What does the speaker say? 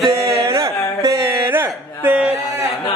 Thinner, thinner, thinner.